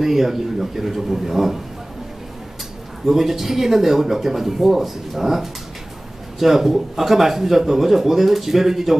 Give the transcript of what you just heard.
이야기를 몇 개를 좀 보면, 요거 이제 책에 있는 내용을 몇 개만 좀 뽑아봤습니다. 자, 아까 말씀드렸던 거죠. 모네는 지베르니.